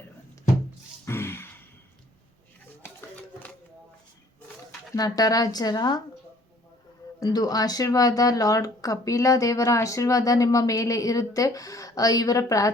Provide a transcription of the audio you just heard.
ನಟರಾಜರ ಒಂದು ಆಶೀರ್ವಾದ, ಲಾರ್ಡ್ ಕಪಿಲ ದೇವರ ಆಶೀರ್ವಾದ ನಿಮ್ಮ ಮೇಲೆ ಇರುತ್ತೆ. ಇವರ.